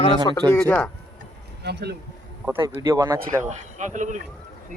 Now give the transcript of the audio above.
এখানে চলছে। কোথায় ভিডিও বানাচ্ছি দেখো।